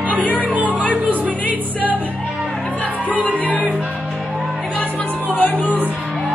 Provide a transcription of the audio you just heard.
I'm hearing more vocals. We need Seb. If that's cool with you. You guys want some more vocals?